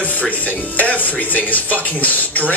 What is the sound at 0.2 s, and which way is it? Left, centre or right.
A man's voice, left.